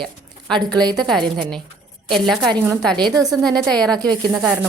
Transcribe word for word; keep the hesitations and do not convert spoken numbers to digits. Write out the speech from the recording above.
അടുക്കളയിലത്തെ കാര്യം തന്നെ. എല്ലാ കാര്യങ്ങളും തലേ ദിവസം തന്നെ തയ്യാറാക്കി വെക്കുന്ന കാരണം.